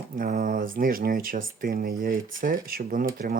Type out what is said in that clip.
з нижньої частини яйце, щоб воно тримало.